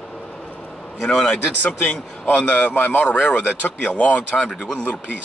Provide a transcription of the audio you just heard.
You know, and I did something on my model railroad that took me a long time to do, one little piece.